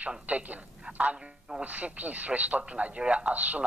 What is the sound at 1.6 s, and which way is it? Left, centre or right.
Speech, right.